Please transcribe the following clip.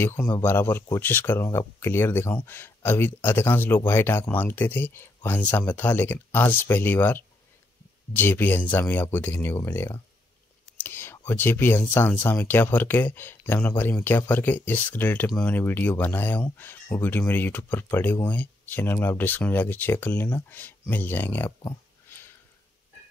देखो मैं बराबर कोशिश कर रहा हूँ आपको क्लियर दिखाऊं। अभी अधिकांश लोग वाइट आँख मांगते थे, वो हंसा में था, लेकिन आज पहली बार जेपी हंसा में आपको देखने को मिलेगा। और जेपी हंसा हंसा में क्या फ़र्क है, जमुनापारी में क्या फ़र्क है, इस रिलेटेड में मैंने वीडियो बनाया हूँ। वो वीडियो मेरे यूट्यूब पर पड़े हुए हैं, चैनल में आप डिस्क्रिप्शन में जाके चेक कर लेना, मिल जाएंगे आपको।